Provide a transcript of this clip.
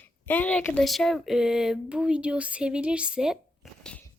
Eğer arkadaşlar bu video sevilirse.